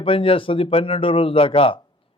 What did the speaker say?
పనిచేస్తుంది 12వ రోజు దాకా.